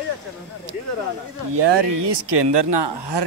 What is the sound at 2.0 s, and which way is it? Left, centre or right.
Speech, right.